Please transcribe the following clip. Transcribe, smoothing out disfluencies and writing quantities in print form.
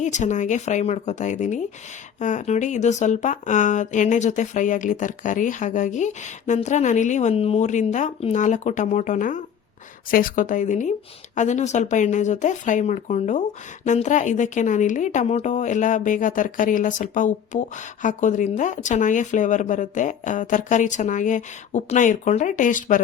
ಚೆನ್ನಾಗೆ ಫ್ರೈ ಮಾಡ್ಕೋತಾ ಇದ್ದೀನಿ. ನೋಡಿ, ಇದು ಸ್ವಲ್ಪ ಎಣ್ಣೆ ಜೊತೆ ಫ್ರೈ ಆಗಲಿ ತರಕಾರಿ. ಹಾಗಾಗಿ ನಂತರ ನಾನಿಲ್ಲಿ ಒಂದು 3ರಿಂದ 4 ಟೊಮೊಟೊನ ಸೇರಿಸ್ಕೊತಾ ಇದ್ದೀನಿ. ಅದನ್ನು ಸ್ವಲ್ಪ ಎಣ್ಣೆ ಜೊತೆ ಫ್ರೈ ಮಾಡಿಕೊಂಡು ನಂತರ ಇದಕ್ಕೆ ನಾನಿಲ್ಲಿ ಟೊಮೊಟೊ ಎಲ್ಲ ಬೇಗ ತರಕಾರಿ ಎಲ್ಲ ಸ್ವಲ್ಪ ಉಪ್ಪು ಹಾಕೋದ್ರಿಂದ ಚೆನ್ನಾಗೇ ಫ್ಲೇವರ್ ಬರುತ್ತೆ. ತರಕಾರಿ ಚೆನ್ನಾಗೆ ಉಪ್ಪನ್ನ ಹೀರ್ಕೊಂಡ್ರೆ ಟೇಸ್ಟ್ ಬರುತ್ತೆ.